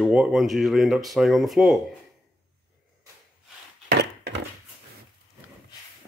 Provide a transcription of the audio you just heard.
The white ones usually end up staying on the floor.